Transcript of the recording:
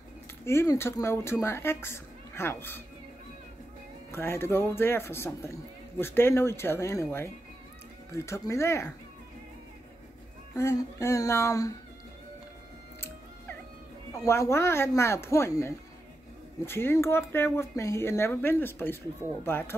He even took me over to my ex house, 'cause I had to go over there for something, which they know each other anyway. But he took me there. And while at my appointment, which he didn't go up there with me, he had never been this place before, but I